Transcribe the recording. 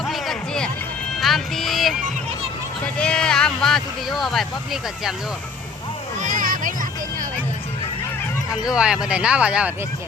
Public જ છે આમથી છેટે આમ વાં સુધી. જોવો ભાઈ, પબ્લિક જ છે. આમ જો, આમ જો, અહીંયા બધા નાવા જ આવે સ્પેશિયલ.